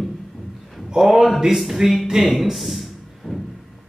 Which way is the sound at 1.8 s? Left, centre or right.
Centre.